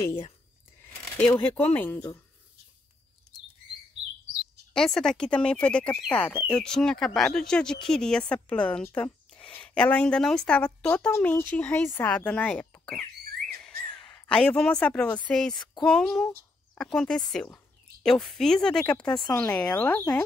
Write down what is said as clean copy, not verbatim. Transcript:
Eu recomendo. Essa daqui também foi decapitada. Eu tinha acabado de adquirir essa planta. Ela ainda não estava totalmente enraizada na época. Aí eu vou mostrar pra vocês como aconteceu. Eu fiz a decapitação nela, né?